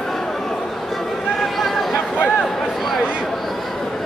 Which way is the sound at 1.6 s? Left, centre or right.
Centre.